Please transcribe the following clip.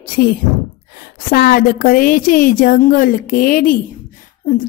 છે. સાદ કરે છે જંગલ કેરી.